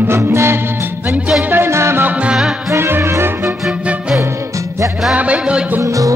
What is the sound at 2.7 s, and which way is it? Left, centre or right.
Music, right.